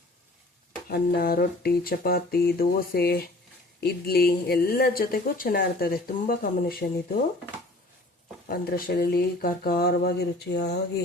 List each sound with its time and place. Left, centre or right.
0.9 s speech: left
8.4 s speech: left